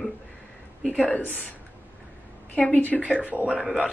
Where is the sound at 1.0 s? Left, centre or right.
Left.